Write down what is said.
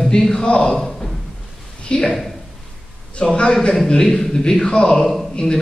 Big hole here. So how you can rip the big hole in the